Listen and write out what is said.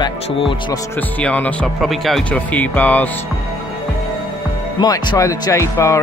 Back towards Los Cristianos. I'll probably go to a few bars. Might try the J Bar.